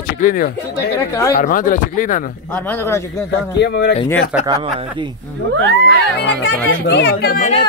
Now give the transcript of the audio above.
Chiclina. Armando la chiclina, ¿no? Armando con la chiclina. En esta cama, aquí. Armando con la chiclina.